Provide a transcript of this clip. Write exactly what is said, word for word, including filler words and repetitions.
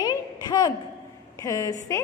ठग, ठ से।